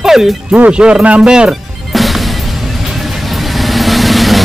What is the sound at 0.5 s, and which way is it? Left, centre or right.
Speech, right.